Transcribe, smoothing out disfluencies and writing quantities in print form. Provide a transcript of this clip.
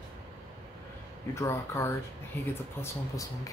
You draw a card, and he gets a +1/+1.